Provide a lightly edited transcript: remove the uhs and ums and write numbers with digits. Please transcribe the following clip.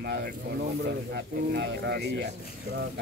En el nombre de Jesús. Gracias.